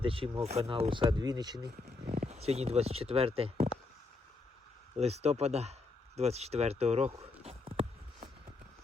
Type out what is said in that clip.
Глядачі мого каналу Сад Вінниччини. Сьогодні 24 листопада 24 року.